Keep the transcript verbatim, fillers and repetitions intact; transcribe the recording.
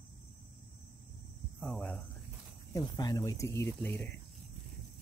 Oh well, he'll find a way to eat it later.